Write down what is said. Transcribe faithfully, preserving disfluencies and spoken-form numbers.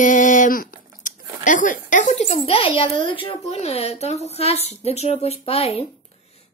Ε, έχω, έχω και τον Guy, αλλά δεν ξέρω πού είναι. Τον έχω χάσει. Δεν ξέρω πού έχει πάει.